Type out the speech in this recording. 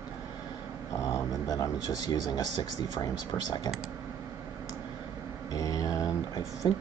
And then I'm just using a 60 frames per second. And I think